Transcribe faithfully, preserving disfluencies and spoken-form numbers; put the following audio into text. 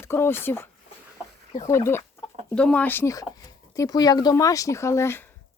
Кросів, походу, домашніх. Типу як домашніх, але.